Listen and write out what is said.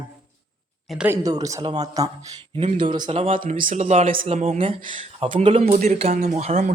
என்ற இந்த ஒரு சலவாத் தான். இன்னும் இந்த ஒரு சலவாத் நபி ஸல்லல்லாஹு அலைஹி வஸல்லம் அவங்களும் ஓதியிருக்காங்க. முஹர்ரம்.